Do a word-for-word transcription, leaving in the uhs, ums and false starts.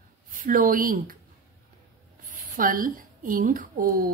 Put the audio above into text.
Flowing, ಫಲ್ ಇಂಗ್ ಓ.